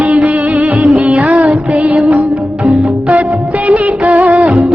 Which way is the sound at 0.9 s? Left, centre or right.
Right.